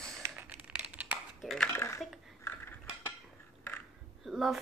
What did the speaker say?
Get rid of the plastic. Love.